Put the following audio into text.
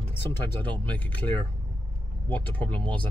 Sometimes I don't make it clear what the problem was.